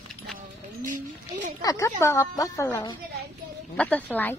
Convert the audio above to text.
A couple of buffalo. Butterfly.